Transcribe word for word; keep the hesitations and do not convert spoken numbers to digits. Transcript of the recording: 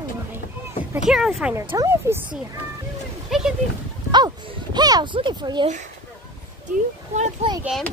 I can't really find her. Tell me if you see her. Hey, Kenzie. Oh, hey, I was looking for you. Do you want to play a game?